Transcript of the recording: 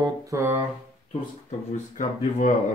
От турската войска бива.